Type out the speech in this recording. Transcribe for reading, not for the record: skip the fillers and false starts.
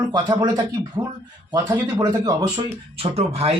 কথা বলে থাকি, ভুল কথা যদি বলে থাকি, অবশ্যই ছোট ভাই।